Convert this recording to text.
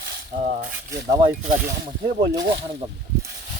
이게 나와 있어가지고 한번 해보려고 하는 겁니다.